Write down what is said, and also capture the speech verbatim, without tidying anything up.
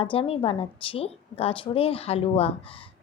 আজ আমি বানাচ্ছি গাজরের হালুয়া।